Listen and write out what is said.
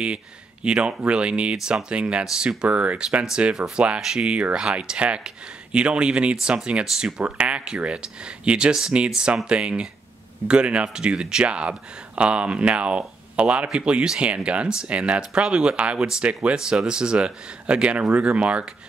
You don't really need something that's super expensive or flashy or high tech. You don't even need something that's super accurate. You just need something good enough to do the job. Now, a lot of people use handguns, and that's probably what I would stick with. So this is, again, a Ruger Mark.